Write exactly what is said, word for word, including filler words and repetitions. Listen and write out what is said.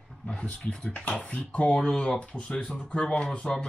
Man kan skifte grafikkortet og processoren. Så køber man så.